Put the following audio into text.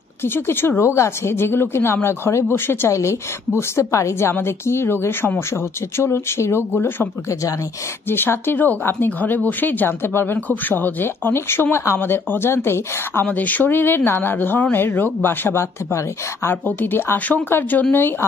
কিছু কিছু রোগ আছে যেগুলো কিনা আমরা ঘরে বসে চাইলেই বুঝতে পারি যে আমাদের কি রোগের সমস্যা হচ্ছে। চলুন সেই রোগগুলো সম্পর্কে জানি। যে 7টি রোগ আপনি ঘরে বসেই জানতে পারবেন খুব সহজে। অনেক সময় আমাদের অজান্তেই আমাদের শরীরের নানা ধরনের রোগ বাসা বাঁধতে পারে, আর প্রতিটি আশঙ্কার জন্যই।